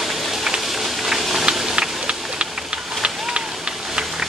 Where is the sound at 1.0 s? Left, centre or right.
Centre.